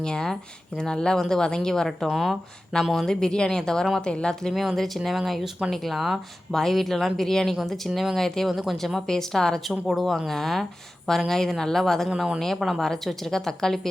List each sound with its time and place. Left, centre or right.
0.0 s speech: centre
2.0 s speech: centre
4.5 s speech: centre